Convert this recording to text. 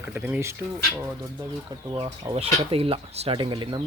ಕಟ್ಟಿದ್ದೀನಿ. ಇಷ್ಟು ದೊಡ್ಡದಾಗಿ ಕಟ್ಟುವ ಅವಶ್ಯಕತೆ ಇಲ್ಲ ಸ್ಟಾರ್ಟಿಂಗಲ್ಲಿ. ನಮ್ಮ.